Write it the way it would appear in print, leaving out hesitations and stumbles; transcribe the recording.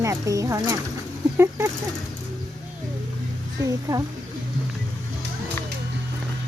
เนี่ยตีเขาเนี่ย ตีเขา